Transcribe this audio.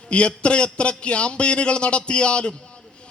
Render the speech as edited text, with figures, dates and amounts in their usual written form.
എത്രയെത്ര ക്യാമ്പയിനുകൾ നടത്തിയാലും.